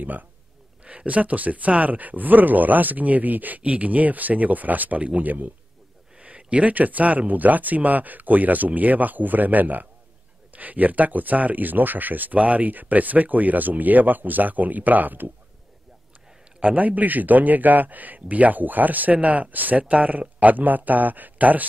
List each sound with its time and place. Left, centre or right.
0.8 s speech: right
6.1 s speech: right
16.6 s speech: right